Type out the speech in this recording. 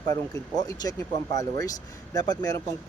Parungkin po, i-check nyo po ang followers. Dapat meron pong